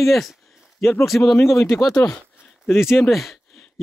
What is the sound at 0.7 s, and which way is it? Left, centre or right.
Speech, left.